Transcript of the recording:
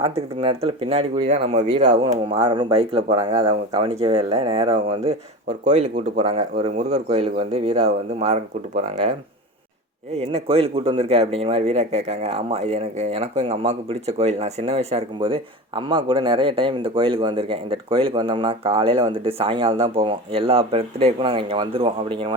பார்த்துக்கிட்டு இருக்க நேரத்தில் பின்னாடி கூடி தான் நம்ம வீராவும் நம்ம மாறனும் பைக்கில் போகிறாங்க. அதை அவங்க கவனிக்கவே இல்லை. நேராக அவங்க வந்து ஒரு கோயிலுக்கு கூப்பிட்டு போகிறாங்க. ஒரு முருகர் கோயிலுக்கு வந்து வீராவை வந்து மாறன் கூப்பிட்டு போகிறாங்க. ஏ என்ன கோயிலுக்கு கூப்பிட்டு வந்திருக்க அப்படிங்கிற மாதிரி வீரா கேட்காங்க. ஆமாம், இது எனக்கும் எங்கள் அம்மாவுக்கும் பிடிச்ச கோயில். நான் சின்ன வயசாக இருக்கும்போது அம்மா கூட நிறைய டைம் இந்த கோயிலுக்கு வந்திருக்கேன். இந்த கோயிலுக்கு வந்தோம்னா காலையில் வந்துட்டு சாயங்காலம் தான் போவோம். எல்லா பர்த்டேக்கும் நாங்கள் இங்கே வந்துடுவோம் அப்படிங்கிற மாதிரி.